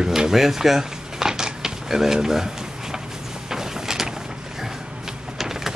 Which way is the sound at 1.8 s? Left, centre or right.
Centre.